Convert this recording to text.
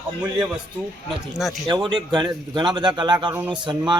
અમૂલ્ય વસ્તુ નથી. નથી. એવોર્ડ એક ઘણા બધા કલાકારોનું સન્માન.